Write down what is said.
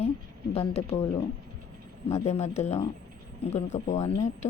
బంతి పువ్వులు మధ్య మధ్యలో గునుక పువ్వు అన్నట్టు.